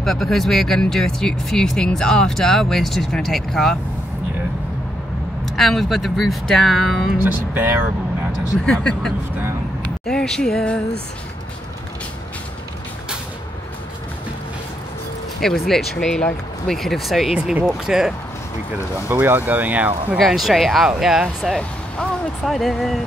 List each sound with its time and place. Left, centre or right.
0.0 s speech: centre
5.6 s speech: centre
7.5 s speech: right
8.6 s speech: centre
15.4 s speech: centre
19.0 s speech: right
20.2 s speech: centre
21.5 s a sound: centre
22.4 s speech: centre